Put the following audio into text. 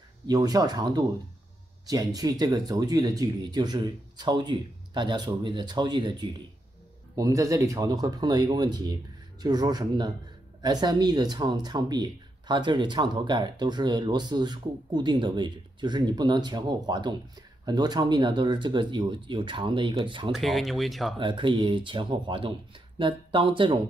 有效长度减去这个轴距的距离，就是超距，大家所谓的超距的距离。我们在这里调呢，会碰到一个问题，就是说什么呢？SME 的唱臂，它这里唱头盖都是螺丝是固定的位置，就是你不能前后滑动。很多唱臂呢都是这个有长的一个长条，可以给你微调，可以前后滑动。那当这种。